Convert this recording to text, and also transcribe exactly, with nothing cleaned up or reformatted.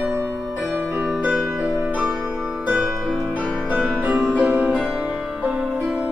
(no speech)